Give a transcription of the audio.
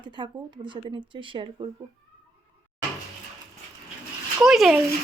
থাকো, তোমাদের সাথে নিশ্চয়ই শেয়ার করব। কই যাই?